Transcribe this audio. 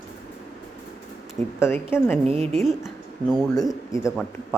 இப்போதைக்கு அந்த நீடில் நூல் இதை மட்டும்.